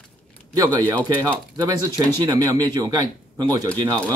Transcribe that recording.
6个也 OK 哈。这边是全新的，没有灭菌，我刚才喷过酒精哈。我。